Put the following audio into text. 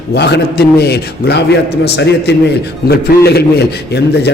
வாகனத்தின் மேல், உங்கள் ஆவியாத்ம சரீரத்தின் மேல், உங்கள் பிள்ளைகள் மேல் எந்த.